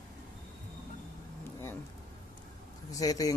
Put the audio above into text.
Ayan. Kasi ito yung